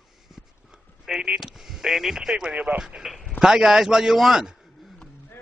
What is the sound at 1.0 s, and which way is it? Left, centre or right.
A man's voice, centre.